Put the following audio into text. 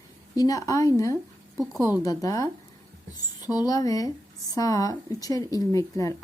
Yine aynı bu kolda da sola ve sağa üçer ilmekler.